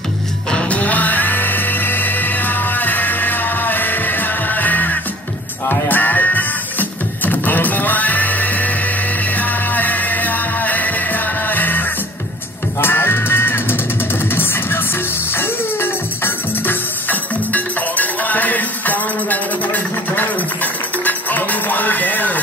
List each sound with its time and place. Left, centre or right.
0.5 s music: left
12.8 s music: left